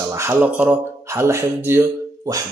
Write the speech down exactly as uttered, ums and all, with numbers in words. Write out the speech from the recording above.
Allah hala qoro, hala xifdiyo wax.